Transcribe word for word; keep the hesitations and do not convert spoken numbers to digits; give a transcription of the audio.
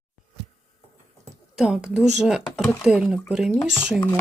Так, дуже ретельно перемішуємо.